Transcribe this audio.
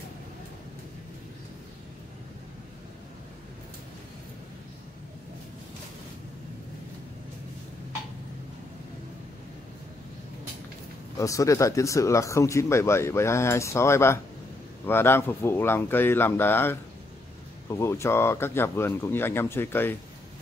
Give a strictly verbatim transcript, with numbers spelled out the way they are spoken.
Ở số điện thoại Tiến Sự là không chín bảy bảy bảy hai hai sáu hai ba và đang phục vụ làm cây làm đá, phục vụ cho các nhà vườn cũng như anh em chơi cây.